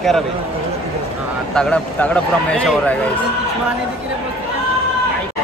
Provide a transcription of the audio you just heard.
क्या रे? हाँ, तगड़ा तगड़ा पूरा मैच हो रहा है गाइस।